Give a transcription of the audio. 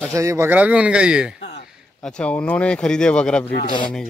अच्छा, ये बकरा भी उनका ही है। अच्छा, उन्होंने खरीदे बकरा ब्रीड कराने के।